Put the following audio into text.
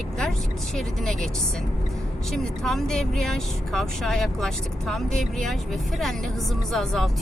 Şeridine geçsin. Şimdi tam debriyaj, kavşağa yaklaştık. Tam debriyaj ve frenle hızımızı azaltıyoruz.